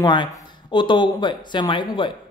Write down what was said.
Ngoài. Ô tô cũng vậy, xe máy cũng vậy.